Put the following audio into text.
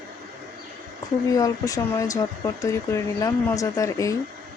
খুবই অল্প সময়ে ঝটপট তৈরি করে নিলাম মজাদার এই।